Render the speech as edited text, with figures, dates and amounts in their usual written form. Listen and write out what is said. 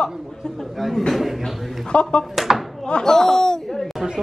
Oh!